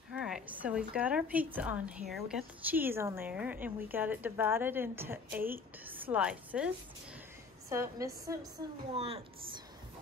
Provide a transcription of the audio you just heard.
All right, so we've got our pizza on here. We got the cheese on there, and we got it divided into 8 slices. So Miss Simpson wants